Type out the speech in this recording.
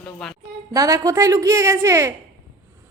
দাদা কোথায় লুকিয়ে গেছে?